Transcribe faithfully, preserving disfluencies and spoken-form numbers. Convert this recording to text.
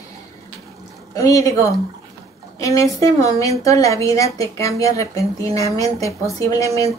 Virgo, en este momento la vida te cambia repentinamente, posiblemente.